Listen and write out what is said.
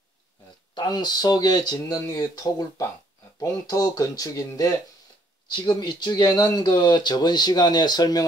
땅 속에 짓는 그 토굴방, 봉토 건축인데 지금 이쪽에는 그 저번 시간에 설명을